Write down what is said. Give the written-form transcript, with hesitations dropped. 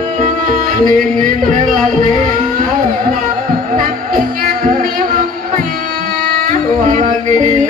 Nini Melani. Saking ane wong Mas. Wala nini.